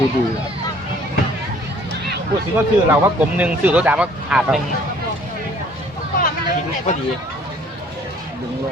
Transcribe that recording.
ดี พูดถึงว่าซื้อเราว่ากลมหนึ่งซื้อโซดามาถาดหนึ่ง กินพอดี ดึงลง